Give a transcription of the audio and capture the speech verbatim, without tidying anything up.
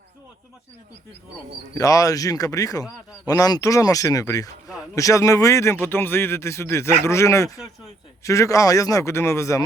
Все, цю машину тут під двором. А жінка приїхала? Да, да, Вона теж машиною приїхала? Да, Ну, зараз ми виїдемо, потім заїдете сюди. Це дружина. Все, що і це. Чужик, а, я знаю, куди ми веземо.